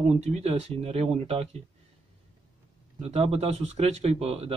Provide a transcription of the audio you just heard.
غونتې وي، داسې نری غوندې ټاکي، نو دا به تاسو سکریچ کوئ په.